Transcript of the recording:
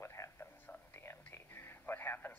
What happens on DMT. What happens